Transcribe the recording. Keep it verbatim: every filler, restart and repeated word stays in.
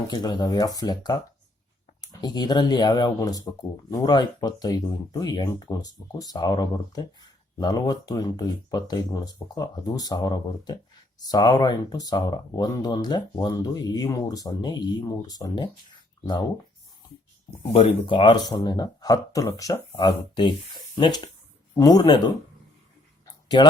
ಸಂಖ್ಯೆಗಳಿದಾವೆ F ಲೆಕ್ಕ. ಈಗ ಇದರಲ್ಲಿ ಯಾವ್ಯಾವ ಗುಣಿಸ್ಬೇಕು? ನೂರ ಇಪ್ಪತ್ತೈದು ಇಂಟು ಎಂಟು ಗುಣಿಸ್ಬೇಕು, ಸಾವಿರ ಬರುತ್ತೆ. ನಲವತ್ತು ಇಂಟು ಇಪ್ಪತ್ತೈದು ಗುಣಿಸ್ಬೇಕು, ಅದು ಸಾವಿರ ಬರುತ್ತೆ. ಸಾವಿರ ಇಂಟು ಸಾವಿರ, ಒಂದೊಂದಲೇ ಒಂದು, ಈ ಮೂರು ಸೊನ್ನೆ, ಈ ಮೂರು ಸೊನ್ನೆ ನಾವು ಬರಿಬೇಕು. ಆರು ಸೊನ್ನೆನ ಹತ್ತು ಲಕ್ಷ ಆಗುತ್ತೆ. ನೆಕ್ಸ್ಟ್ ಮೂರನೇದು ಕೆಳ.